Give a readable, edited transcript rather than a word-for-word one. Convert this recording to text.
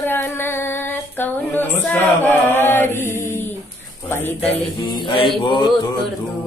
न कौनो सवारी, पैदल ही अइबो तोर।